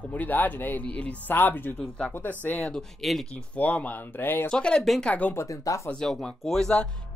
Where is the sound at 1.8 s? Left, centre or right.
Centre.